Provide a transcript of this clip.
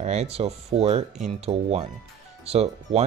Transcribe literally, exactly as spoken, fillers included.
All right, so four into one. So one.